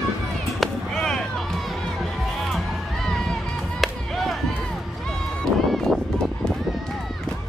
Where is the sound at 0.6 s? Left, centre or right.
Centre.